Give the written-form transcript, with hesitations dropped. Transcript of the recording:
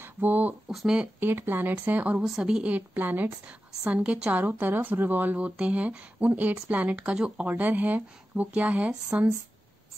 वो उसमें 8 प्लैनेट्स हैं और वो सभी 8 प्लैनेट्स सन के चारों तरफ रिवॉल्व होते हैं। उन 8 प्लैनेट का जो ऑर्डर है वो क्या है, सन।